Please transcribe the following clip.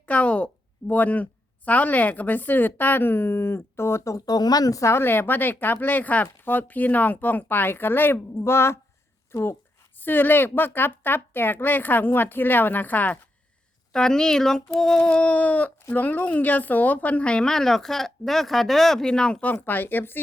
9 บน สาวแหล่ก็ไปซื้อตั้นโตตรงๆ มันสาวแหล่บ่ได้กลับเลยค่ะ เพราะพี่น้องป้องปายก็เลยบ่ถูก ซื้อเลขบ่กลับตับแตกเลยค่ะ งวดที่แล้วนะคะ ตอนนี้หลวงปู่หลวงลุงยโสเพิ่นให้มาแล้วค่ะ เด้อค่ะเด้อ พี่น้องป้องปาย FC